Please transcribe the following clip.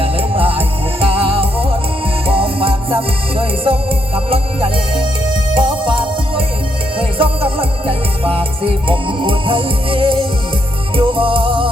อย่าลืมอายผู้กาวอนขอฝากซับช่วยส่งกำลังใจ ขอฝากด้วยช่วยส่งกำลังใจฝากสีผมอุทัย อยู่บ่